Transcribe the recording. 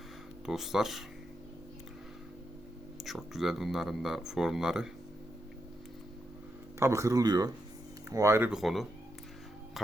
Dostlar. Çok güzel bunların da formları. Tabi kırılıyor. O ayrı bir konu.